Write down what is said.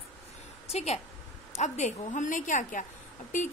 ठीक है। अब देखो हमने क्या किया, अब टी।